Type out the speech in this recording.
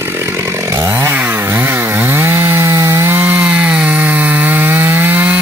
(no speech)